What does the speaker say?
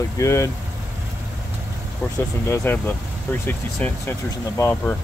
Look good. Of course, this one does have the 360 sensors in the bumper.